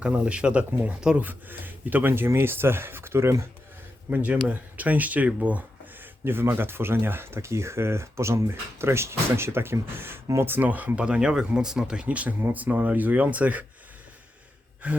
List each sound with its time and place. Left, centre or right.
0.0 s speech: right
4.1 s speech: right
6.2 s speech: right
12.4 s speech: right
14.8 s speech: right